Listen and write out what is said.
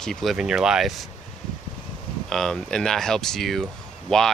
Keep living your life. And that helps you why.